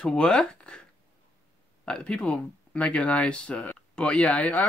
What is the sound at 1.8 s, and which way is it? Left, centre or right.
Speech, centre.